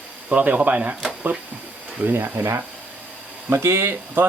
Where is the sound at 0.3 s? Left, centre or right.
Right.